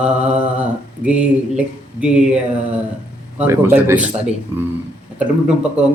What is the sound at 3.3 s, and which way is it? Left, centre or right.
Speech, centre.